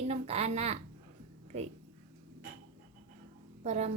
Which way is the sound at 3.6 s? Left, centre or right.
Right.